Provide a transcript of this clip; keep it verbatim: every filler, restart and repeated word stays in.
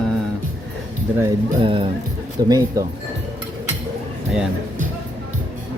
Dried uh, tomato. Ayan.